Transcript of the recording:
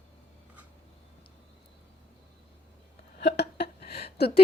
또.